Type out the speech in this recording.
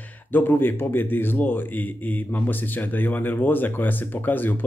Dobro uvijek pobjedi zlo i imam osjećaj da i ova nervoza koja se pokazuje u